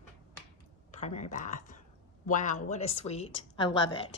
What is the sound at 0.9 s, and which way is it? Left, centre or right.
A man's voice, left.